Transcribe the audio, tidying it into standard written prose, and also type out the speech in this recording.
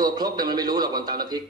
ตัวครกเนี่ยมันไม่รู้หรอกมันตำน้ำพริก